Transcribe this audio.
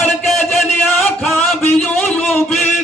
કે જેની આંખા બીજું ઊભી.